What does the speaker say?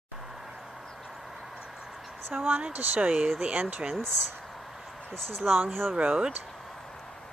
So I wanted to show you the entrance. This is Long Hill Road.